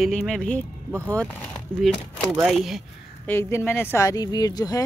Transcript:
Lily में भी बहुत वीड उगाई है। एक दिन मैंने सारी वीड जो है।